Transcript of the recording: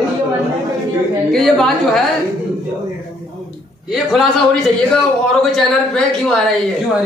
कि ये बात जो है ये खुलासा होनी चाहिए कि औरों के चैनल पे क्यों आ रही है।